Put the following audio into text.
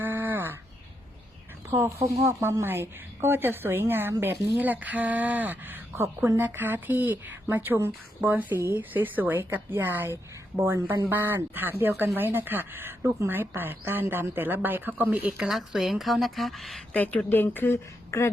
ะ พอเขางอกมาใหม่ ก็จะสวยงามแบบนี้แหละค่ะ ขอบคุณนะคะที่มาชมบอนสีสวยๆกับยายบอนบ้านๆถางเดียวกันไว้นะคะ ลูกไม้ป่าก้านดำแต่ละใบเขาก็มีเอกลักษณ์สวยของเขานะคะ แต่จุดเด่นคือกระ